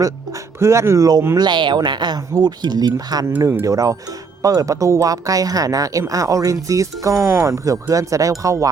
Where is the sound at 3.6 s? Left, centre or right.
Right.